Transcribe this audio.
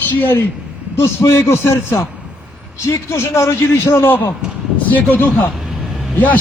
Przyjęli do swojego serca. Ci, którzy narodzili się na nowo z Jego ducha. Ja